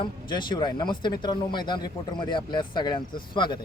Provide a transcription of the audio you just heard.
जय शिवराय. नमस्ते मित्रांनो, मैदान रिपोर्टरमध्ये आपल्या सगळ्यांचं स्वागत आहे.